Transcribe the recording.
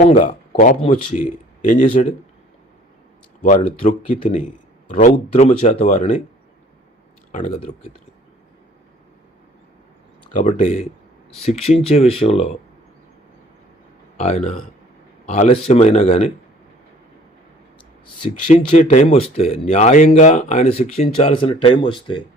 కోపం వచ్చి ఏం చేశాడు? వారిని త్రొక్కి తిని, రౌద్రము చేత వారిని అణగద్రొక్కి తిని. కాబట్టి శిక్షించే విషయంలో ఆయన ఆలస్యమైనా కానీ శిక్షించే టైం వస్తే, న్యాయంగా ఆయన శిక్షించాల్సిన టైం వస్తే.